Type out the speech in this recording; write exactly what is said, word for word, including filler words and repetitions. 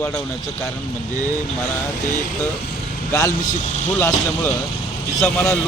वाढवण्याचं कारण म्हणजे मला ते एक गालमिशी फुल असल्यामुळं तिचा मला.